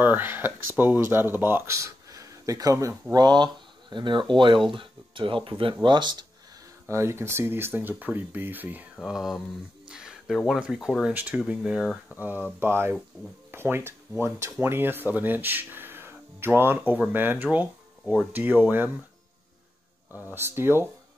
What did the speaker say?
Are exposed out of the box. They come raw and they're oiled to help prevent rust. You can see these things are pretty beefy. They're 1 3/4 inch tubing there by 0.1/20th of an inch, drawn over mandrel or DOM steel.